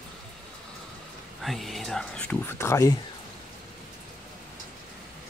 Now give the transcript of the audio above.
Jeder. Stufe 3.